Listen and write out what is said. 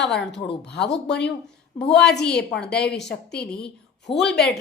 વાતાવરણ થોડું ભાવુક બન્યું. ભુવાજીએ પણ દૈવી શક્તિની ફૂલ બેટરી.